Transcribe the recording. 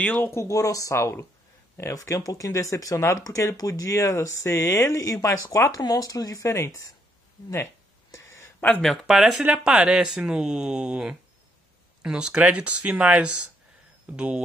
ou com o Gorossauro. Eu fiquei um pouquinho decepcionado porque ele podia ser ele e mais quatro monstros diferentes, né? Mas bem, o que parece, ele aparece nos créditos finais do